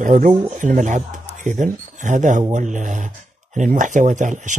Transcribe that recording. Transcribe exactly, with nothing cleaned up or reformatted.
علو الملعب. إذن هذا هو يعني المحتوى تاع.